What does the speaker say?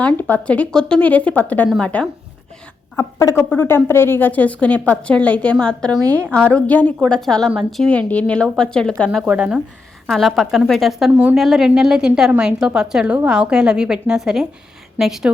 ఇలాంటి పచ్చడి కొత్తిమీర వేసి పచ్చడి అన్నమాట. అప్పటికప్పుడు టెంపరీగా చేసుకునే పచ్చళ్ళు అయితే మాత్రమే ఆరోగ్యానికి కూడా చాలా మంచివి అండి, నిలవ పచ్చళ్ళు కన్నా కూడాను. అలా పక్కన పెట్టేస్తాను. 3 నెలలు 2 నెలలే తింటారు మా ఇంట్లో పచ్చళ్ళు, ఆవకాయలు అవి పెట్టినా సరే. నెక్స్ట్.